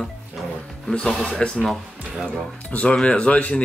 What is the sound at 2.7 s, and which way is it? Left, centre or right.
Speech, left.